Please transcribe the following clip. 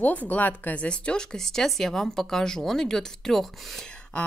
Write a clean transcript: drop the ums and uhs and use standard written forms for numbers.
Гладкая застежка, сейчас я вам покажу. Он идет в трех